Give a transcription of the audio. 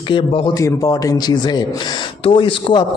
के बहुत ही इंपॉर्टेंट चीज़ है, तो इसको आपको।